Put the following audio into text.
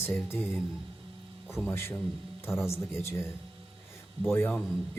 Sevdiğim kumaşım tarazlı gece, boyam.